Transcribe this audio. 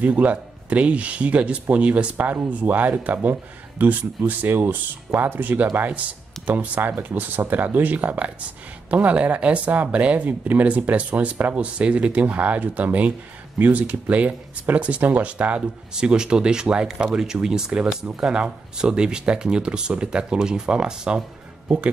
2,3 GB disponíveis para o usuário, tá bom? Dos seus 4 GB. Então saiba que você só terá 2 GB. Então galera, essa é uma breve primeiras impressões para vocês. Ele tem um rádio também, Music Player. Espero que vocês tenham gostado. Se gostou, deixa o like, favorite o vídeo, inscreva-se no canal. Sou David Tech Neutro sobre tecnologia e informação. Porque